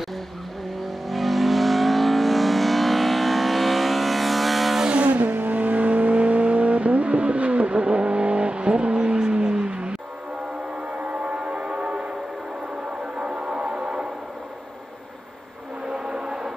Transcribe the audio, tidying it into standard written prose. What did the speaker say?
(no speech)